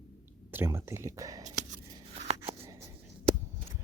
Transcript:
Трыметылік.